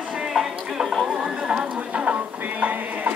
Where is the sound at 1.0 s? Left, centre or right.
Centre.